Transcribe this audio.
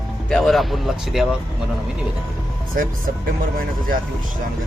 त्यावर आपण लक्ष द्यावं म्हणून आम्ही निवेदन दिलं. साहेब, सप्टेंबर महिन्याचं जे अतिवृष्टीचं अनुदान.